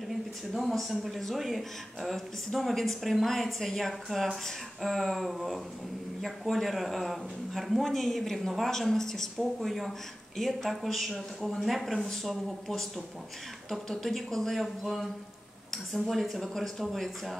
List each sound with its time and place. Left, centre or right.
0.1 s speech: centre